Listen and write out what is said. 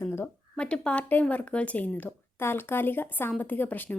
മറ്റ് part time വർക്കുകൾ ചെയ്യുന്നതോ താൽക്കാലിക സാമ്പത്തിക പ്രശ്നങ്ങൾ.